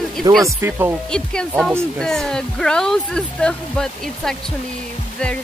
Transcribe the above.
There was people. It can sound gross and stuff, but it's actually very,